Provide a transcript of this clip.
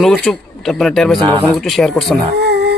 কোনো কিছু আপনারা টের পাইছেন বা কোনো কিছু শেয়ার করছেন না?